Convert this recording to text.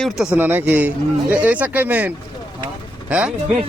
উঠতেছে না নাকি? এই চাক্কাই মেন। হ্যাঁ।